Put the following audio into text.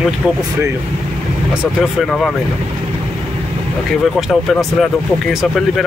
Muito pouco freio. Mas só tem o freio novamente, ó. Aqui eu vou encostar o pé no acelerador um pouquinho só para ele liberar.